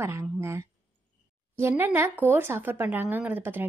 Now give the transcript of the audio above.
வராங்க. என்னென்ன course offer பண்ணுறாங்கங்கிறத பற்றின.